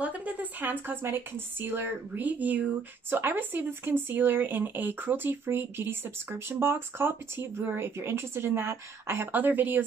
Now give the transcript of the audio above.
Welcome to this Hands Cosmetic Concealer review. So I received this concealer in a cruelty-free beauty subscription box called Petit Vour. If you're interested in that, I have other videos